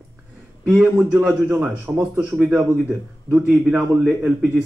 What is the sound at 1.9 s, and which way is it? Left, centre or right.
Speech, right.